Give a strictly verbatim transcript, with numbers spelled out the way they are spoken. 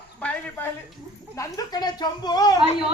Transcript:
ಬಾಯ್ಲಿ ಬಾಯ್ಲಿ, ನಂದು ಕಡೆ ಚೊಂಬು. ಅಯ್ಯೋ.